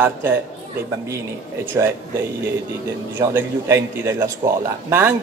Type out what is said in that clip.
Parte dei bambini, e cioè diciamo, degli utenti della scuola, ma anche.